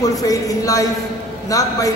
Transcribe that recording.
Fail in life not by